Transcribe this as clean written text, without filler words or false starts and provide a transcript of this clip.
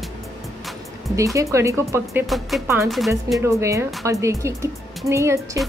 देखिए कढ़ी को पकते पकते 5 से 10 मिनट हो गए हैं और देखिए कितनी अच्छे।